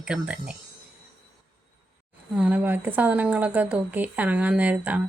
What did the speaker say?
തന്നെ. അങ്ങനെ ബാക്കി സാധനങ്ങളൊക്കെ തൂക്കി ഇറങ്ങാൻ നേരത്താണ്.